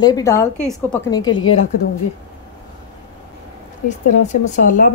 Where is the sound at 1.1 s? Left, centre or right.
Centre.